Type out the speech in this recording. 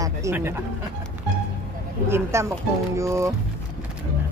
กินตำบักฮงอยู่